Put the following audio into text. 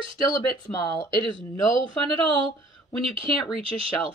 Still a bit small, it is no fun at all when you can't reach a shelf.